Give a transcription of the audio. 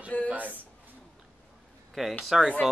Booze. Okay, sorry, folks.